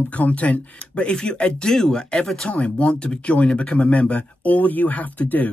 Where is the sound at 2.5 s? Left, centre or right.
Left.